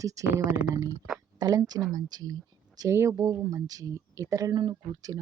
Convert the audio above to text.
చేయవలెనని తలంచిన మంచి, చేయబోవు మంచి, ఇతరులను గూర్చిన.